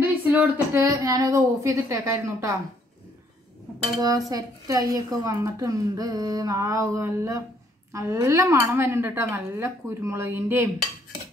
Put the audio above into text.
Whistle കൊടുത്തിട്ട് ഞാനത് of ചെയ്തിട്ടേക്കായിരുന്നു കേട്ടോ. അപ്പോൾ അത് സെറ്റായി ഒക്കെ വന്നിട്ടുണ്ട്. നല്ല നല്ല മണം വരുന്നുണ്ട് കേട്ടോ. നല്ല കുരുമുളകിന്റെയും.